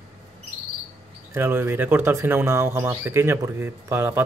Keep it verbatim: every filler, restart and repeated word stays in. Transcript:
El aloe vera. He cortado al final una hoja más pequeña porque para la pasta.